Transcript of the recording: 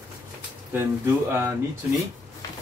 Then do a knee to knee.